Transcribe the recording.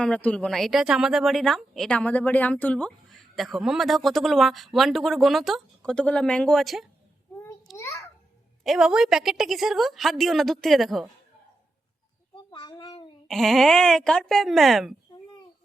আমরা তুলবো না। এটা হচ্ছে আমাদের বাড়ির আম, এটা আমাদের বাড়ির আম তুলবো। দেখো মাম্মা, দেখো কতগুলো, 1 2 করে গোনো তো, কতগুলো ম্যাঙ্গো আছে। এই বাবু, এই প্যাকেটটা কিসের গো? হাত দিও না, দূর থেকে দেখো। হ্যাঁ, কার প্যাম ম্যাম?